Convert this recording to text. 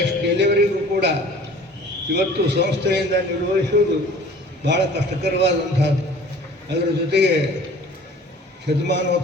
ಡೆಲಿವರಿಗೂ ಕೂಡ ಇವತ್ತು ಸಂಸ್ಥೆಯಿಂದ ನಿರ್ವಹಿಸುವುದು ಬಹಳ ಕಷ್ಟಕರವಾದಂಥದ್ದು. ಅದರ ಜೊತೆಗೆ ಶತಮಾನೋತ್ಸವ.